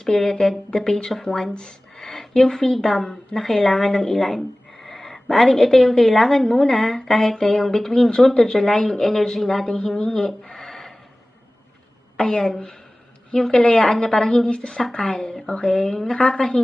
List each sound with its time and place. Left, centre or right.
0.0 s a woman's voice: centre
10.7 s a sound: centre
12.1 s a woman's voice: centre